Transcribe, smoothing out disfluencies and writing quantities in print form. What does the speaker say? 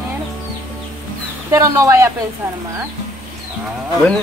Pero no vaya a pensar más. Ah, bueno.